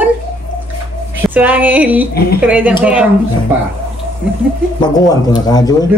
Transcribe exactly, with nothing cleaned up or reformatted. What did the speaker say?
Suangil. Pero ko yan. Maguwan ko na ka, Joy.